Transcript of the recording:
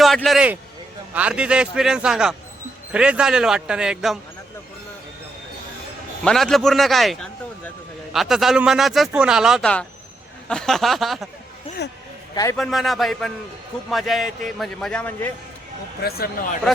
वाटलं रे आरतीचा एक्सपिरियन्स सांगा. फ्रेश झालेलं वाटतं ना एकदम? मनातलं पूर्ण काय? आता चालू मनाचाच फोन आला होता. काही पण म्हणा भाई, पण खूप मजा येते, म्हणजे मजा म्हणजे खूप प्रसन्न वाटत.